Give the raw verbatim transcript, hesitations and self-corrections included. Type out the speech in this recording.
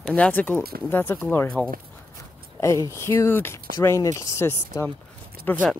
And that's a gl- that's a glory hole. A huge drainage system to prevent